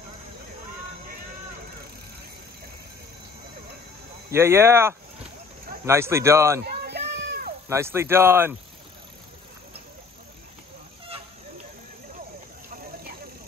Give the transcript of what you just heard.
Yeah, yeah. Nicely done. Nicely done.